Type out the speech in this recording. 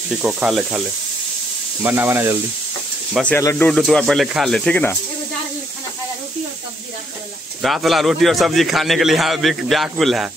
ठीक हो, खा ले खा ले, बना बना जल्दी। बस यार लड्डू उड्डू तू पहले खा ले, ठीक है ना? रात वाला रोटी और सब्जी खाने के लिए यहाँ व्याकुल है।